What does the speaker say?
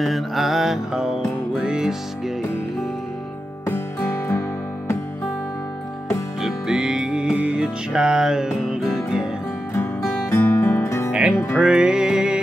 I always gave to be a child again and pray.